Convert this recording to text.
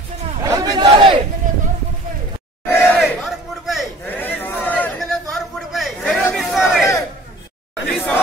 కల్పించాలి. ద్వారంపూడిపై.